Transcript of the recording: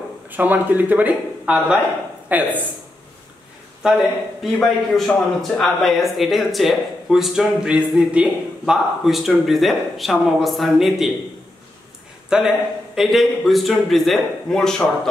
সমান কি লিখতে পারি? আর বাই এস। তাহলে P by Q সমান হচ্ছে আর বাই এস। এটাই হচ্ছে হুইটস্টোন ব্রিজ নীতি বা হুইটস্টোন ব্রিজের সাম্যাবস্থার নীতি। তাহলে এটাই হুইটস্টোন ব্রিজের মূল শর্ত।